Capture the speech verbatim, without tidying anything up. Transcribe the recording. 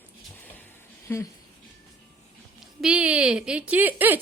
Bir, iki, üç.